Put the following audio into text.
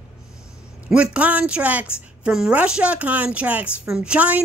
With contracts from Russia, contracts from China.